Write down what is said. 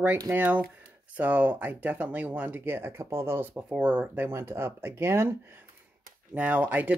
Right now. So I definitely wanted to get a couple of those before they went up again. Now, I did